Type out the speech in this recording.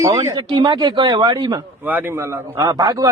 પવનચક્કીમાં કે કઈ વાડીમાં? વાડીમાં લાગુ. હા, ભાગવા.